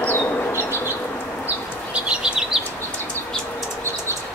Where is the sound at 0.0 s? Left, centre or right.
Left.